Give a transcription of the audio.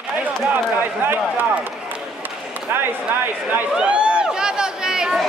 Nice job, guys. Nice job. Nice, nice, nice job, guys. Good job, LJ.